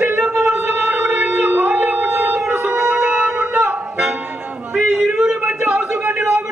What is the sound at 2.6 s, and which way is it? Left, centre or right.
Music, right.